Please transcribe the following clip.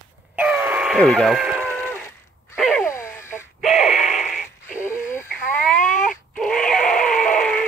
There we go.